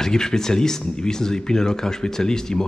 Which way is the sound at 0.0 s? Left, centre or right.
Centre.